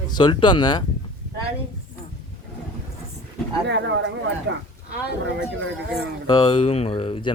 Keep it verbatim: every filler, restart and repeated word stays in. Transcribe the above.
சொல்லிட்டு வந்தேன். இவங்க விஜய்.